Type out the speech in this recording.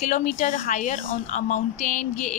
Kilometre higher on a mountain. ये।